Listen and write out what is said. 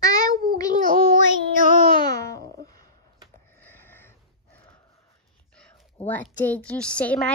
What did you say, my